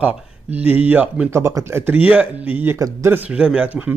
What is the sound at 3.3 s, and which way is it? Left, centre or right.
Speech, centre.